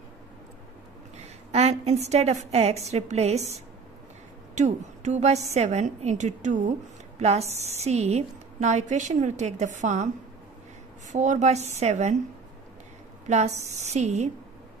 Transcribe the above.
And instead of x replace 2, 2 by 7 into 2 plus c. Now equation will take the form 4 by 7 plus c.